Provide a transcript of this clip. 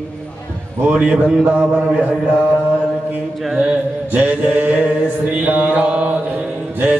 बोलिए वृंदावन बिहारी लाल की जय। जय जय श्री राधे। जय।